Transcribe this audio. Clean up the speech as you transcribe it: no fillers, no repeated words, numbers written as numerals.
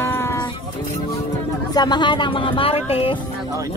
Samahan ng mga marites.